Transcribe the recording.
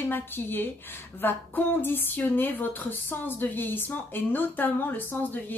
Démaquiller va conditionner votre sens de vieillissement et notamment le sens de vieillissement.